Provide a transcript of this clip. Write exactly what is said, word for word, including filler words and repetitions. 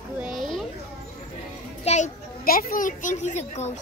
Gray. I definitely think he's a ghost.